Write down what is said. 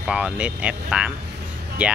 Phoenix S8 giá.